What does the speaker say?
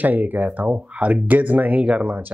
ये कहता हूँ हरगिज़ नहीं करना चाहिए।